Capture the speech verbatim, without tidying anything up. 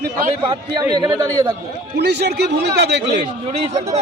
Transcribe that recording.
আমি প্রার্থী, আমি এখানে দাঁড়িয়ে থাকবো। পুলিশের কি ভূমিকা দেখলেন? পুলিশ।